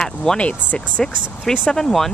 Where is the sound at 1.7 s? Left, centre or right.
Centre.